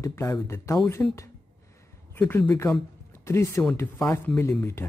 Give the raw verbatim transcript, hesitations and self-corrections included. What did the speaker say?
Multiply with the thousand, so it will become three seventy-five millimeter.